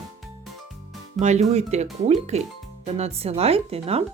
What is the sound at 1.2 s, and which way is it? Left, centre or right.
Speech, right.